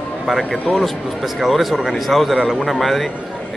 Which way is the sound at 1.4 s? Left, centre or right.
Centre.